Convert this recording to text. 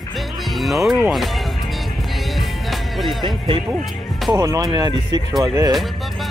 No one. What do you think, people? Oh, 1986 right there.